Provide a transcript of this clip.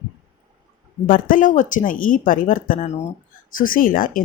భర్తలో వచ్చిన ఈ పరివర్తనను సుశీల